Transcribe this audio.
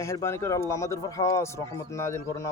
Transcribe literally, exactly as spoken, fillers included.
মেহেরবানি করে আল্লাহ আমাদের উপর খাস রহমত নাজিল করুন।